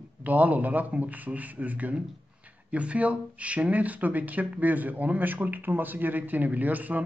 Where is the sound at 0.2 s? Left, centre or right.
Right.